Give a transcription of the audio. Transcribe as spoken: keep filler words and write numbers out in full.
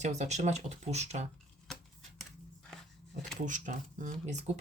Chciał zatrzymać, odpuszcza. Odpuszcza. Mm, Jest.